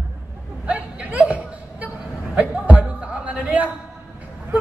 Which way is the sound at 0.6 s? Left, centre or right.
Centre.